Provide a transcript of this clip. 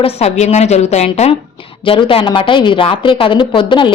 కూడా సవ్యంగానే జరుగుతాయన్నమాట. ఇవి రాత్రే కాదండి, పొద్దున.